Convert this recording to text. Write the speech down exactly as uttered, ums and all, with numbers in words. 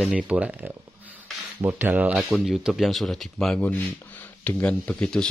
Nipu, rek. Modal akun YouTube yang sudah dibangun dengan begitu.